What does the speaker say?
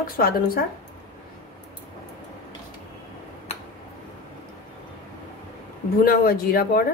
स्वाद अनुसार, भुना हुआ जीरा पाउडर।